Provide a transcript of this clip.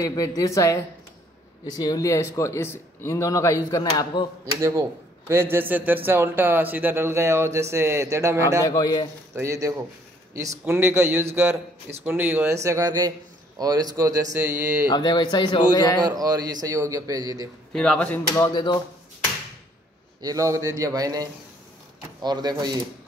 पे तिरछा है, इसकी उंगली है, इसको इन दोनों का यूज करना है आपको। ये देखो पेज जैसे तिरछा उल्टा सीधा डल गया और जैसे टेढ़ा मेढ़ा। देखो ये, तो ये देखो इस कुंडी का यूज कर, इस कुंडी को ऐसे करके और इसको जैसे ये अब देखो सही से हो गया है और ये सही हो गया पेज। ये देखो फिर वापस इनको लॉक दे दो, ये लॉक दे दिया भाई ने। और देखो ये।